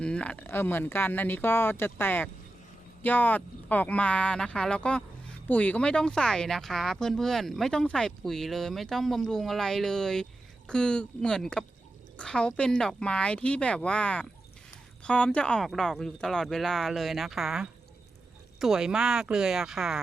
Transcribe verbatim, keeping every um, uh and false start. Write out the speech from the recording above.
เออเหมือนกัน อันนี้ก็จะแตก ยอดออกมานะคะ แล้วก็ปุ๋ยก็ไม่ต้องใส่นะคะ เพื่อนๆไม่ต้องใส่ปุ๋ยเลย ไม่ต้องบำรุงอะไรเลย คือเหมือนกับ เขาเป็นดอกไม้ที่แบบว่า พร้อมจะออกดอกอยู่ตลอดเวลาเลยนะคะ สวยมากเลยอะค่ะ